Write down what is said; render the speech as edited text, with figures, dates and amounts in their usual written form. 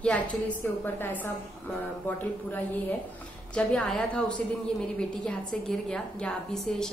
ये एक्चुअली इसके ऊपर का ऐसा बॉटल पूरा ये है। जब ये आया था उसी दिन ये मेरी बेटी के हाथ से गिर गया, या अभी से।